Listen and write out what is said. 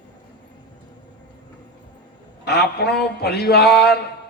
આપણો પરિવાર.